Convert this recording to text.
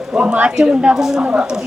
മാറ്റം ഉണ്ടാകുന്നത് നമ്മൾ.